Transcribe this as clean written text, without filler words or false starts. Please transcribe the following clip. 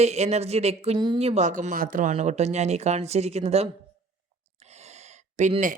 എനർജിയുടെ കുഞ്ഞു ഭാഗം മാത്രമാണ് കേട്ടോ ഞാൻ ഈ കാണിച്ചിരിക്കുന്നത്. പിന്നെ.